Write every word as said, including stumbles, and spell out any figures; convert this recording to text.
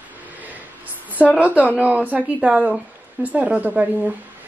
¿Se ha roto? No, se ha quitado. No está roto, cariño.